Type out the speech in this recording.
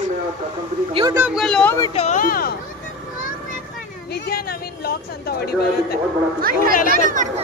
ಯೂಟ್ಯೂಬ್ಗಳಲ್ಲಿ ಹೋಗ್ಬಿಟ್ಟು ವಿದ್ಯಾ ನವೀನ್ ವ್ಲಾಗ್ಸ್ ಅಂತ ಹೊಡಿ, ಬರುತ್ತೆ. ಇವ್ರೆಲ್ಲ.